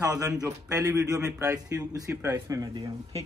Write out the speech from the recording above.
जो पहली वीडियो में प्राइस थी उसी प्राइस में मैं दे रहा हूँ, ठीक।